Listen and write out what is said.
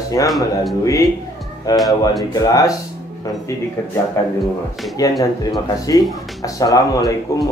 Melalui wali kelas, nanti dikerjakan di rumah. Sekian dan terima kasih. Assalamualaikum.